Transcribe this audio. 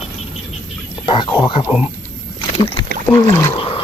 ปลาคอครับผม